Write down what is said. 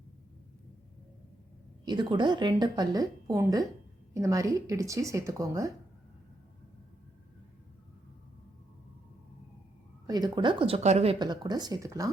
இது கூட 2 பல்லு பூண்டு இந்த மாதிரி இடித்து சேர்த்துக்கோங்க. இது கூட கொஞ்சம் கருவேப்பிலை கூட சேர்த்துக்கலாம்.